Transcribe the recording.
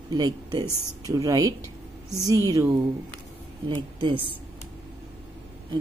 Like this to write 0, like this.